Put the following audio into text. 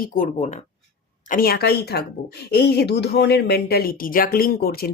করব না, আমি একাই থাকবো। এই যে দু ধরনের মেন্টালিটি জাগলিং করছেন।